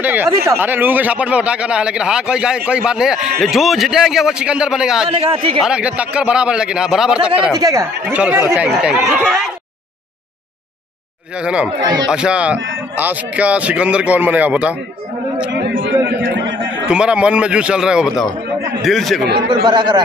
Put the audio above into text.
अभी तक। अरे, लोगों के सपोर्ट में उठा करना है, लेकिन हाँ, कोई बात नहीं है, जो जीतेंगे वो सिकंदर बनेगा आज। बनेगा, ठीक है। अरे, टक्कर बराबर है, लेकिन हाँ, बराबर टक्कर है। जीतेगा। चलो, चलो, thank you, thank you. है ना? अच्छा, आज का सिकंदर कौन बनेगा, बताओ। तुम्हारा मन में जो चल रहा है वो बताओ, दिल से बोलो।